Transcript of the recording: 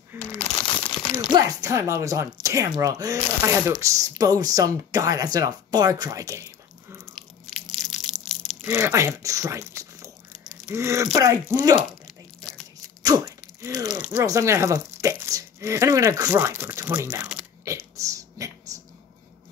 Last time I was on camera, I had to expose some guy that's in a Far Cry game. I haven't tried these before, but I know that they better taste good, or else I'm gonna have a fit, and I'm gonna cry for 20 minutes.